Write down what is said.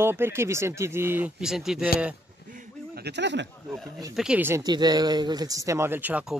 Perché vi sentite? Ma che telefono è? Perché vi sentite che il sistema ce l'ha con